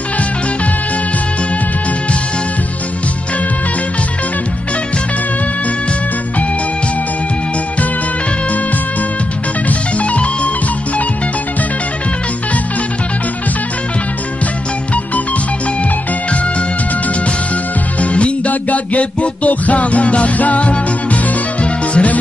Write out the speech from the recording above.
მინდა გაგებუდო ხანდახან.